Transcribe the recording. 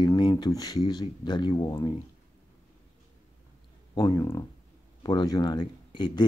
Uccisi dagli uomini. Ognuno può ragionare e deve.